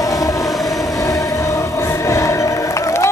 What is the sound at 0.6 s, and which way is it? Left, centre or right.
Train, left.